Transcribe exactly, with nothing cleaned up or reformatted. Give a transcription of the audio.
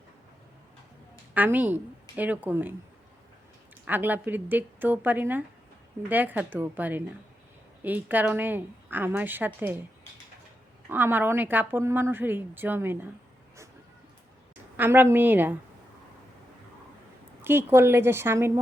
আমি এরকমই আগলা পিরিত দেখতেও পারি না, দেখাতেও পারি না। এই কারণে আমার সাথে আমার অনেক আপন মানুষেরই জমে না। আমরা মেয়েরা কি করলে যে স্বামীর।